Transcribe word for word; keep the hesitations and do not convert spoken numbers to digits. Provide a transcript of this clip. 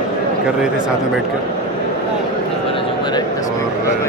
कर रहे थे साथ में बैठकर। और।